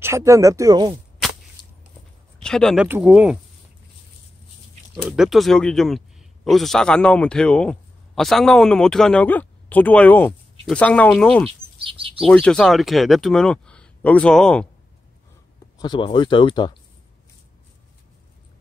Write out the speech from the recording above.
최대한 냅둬요. 최대한 냅두고, 냅둬서 여기 좀 여기서 싹 안 나오면 돼요. 아, 싹 나온 놈 어떻게 하냐고요? 더 좋아요. 이거 싹 나온 놈 이거 있죠. 싹 이렇게 냅두면은 여기서 가서 봐. 어디 있다, 여기 있다.